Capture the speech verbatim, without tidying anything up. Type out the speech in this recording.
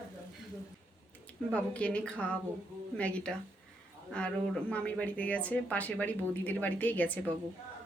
বাবুকে এনে খাওয়াবো ম্যাগিটা। আর ওর মামির বাড়িতে গেছে, পাশের বাড়ি বৌদিদের বাড়িতেই গেছে বাবু।